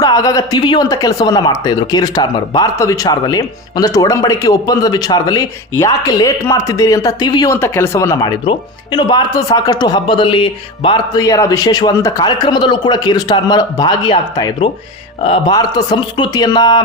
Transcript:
ಆಗಾಗ ತಿವಿಯುವಂತ ಕೆಲಸವನ್ನ ಮಾಡ್ತಾ ಇದ್ರು ಕೀರ್ ಸ್ಟಾರ್ಮರ್. ಭಾರತ ವಿಚಾರದಲ್ಲಿ ಒಂದಷ್ಟು ಒಡಂಬಡಿಕೆ ಒಪ್ಪಂದದ ವಿಚಾರದಲ್ಲಿ ಯಾಕೆ ಲೇಟ್ ಮಾಡ್ತಿದ್ದೀರಿ ಅಂತ ತಿವಿಯುವಂತ ಕೆಲಸವನ್ನ ಮಾಡಿದ್ರು. ಇನ್ನು ಭಾರತದ ಸಾಕಷ್ಟು ಹಬ್ಬದಲ್ಲಿ, ಭಾರತೀಯರ ವಿಶೇಷವಾದಂಥ ಕಾರ್ಯಕ್ರಮದಲ್ಲೂ ಕೂಡ ಕೀರ್ ಸ್ಟಾರ್ಮರ್ ಭಾಗಿಯಾಗ್ತಾ ಇದ್ರು. ಭಾರತ ಸಂಸ್ಕೃತಿಯನ್ನ